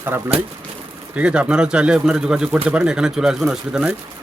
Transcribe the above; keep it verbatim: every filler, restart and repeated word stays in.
খারাপ নাই, ঠিক আছে। আপনারাও চাইলে আপনারা যোগাযোগ করতে পারেন, এখানে চলে আসবেন, অসুবিধা নাই।